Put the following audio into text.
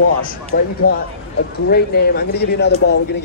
Wash, but you got a great name. I'm going to give you another ball. We're going to